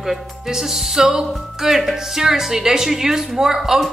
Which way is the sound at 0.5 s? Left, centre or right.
Centre.